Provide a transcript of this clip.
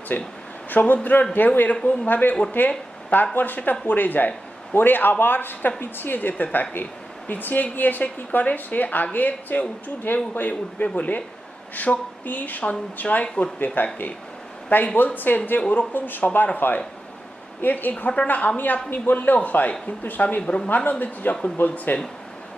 সমুদ্রের ঢেউ এরকমভাবে ওঠে, তারপর সেটা পড়ে যায়, পড়ে আবার সেটা পিছিয়ে যেতে থাকে, পিছিয়ে গিয়ে সে কি করে, সে আগের চেয়ে উঁচু ঢেউ হয়ে উঠবে বলে শক্তি সঞ্চয় করতে থাকে। তাই বলছেন যে ওরকম সবার হয়। এ ঘটনা আমি আপনি বললেও হয়, কিন্তু স্বামী ব্রহ্মানন্দজি যখন বলছেন